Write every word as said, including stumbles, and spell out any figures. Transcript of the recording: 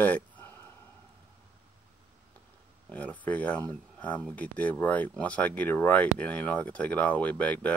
I gotta figure out how I'm gonna, how I'm gonna get that right. Once I get it right, then you know I can take it all the way back down.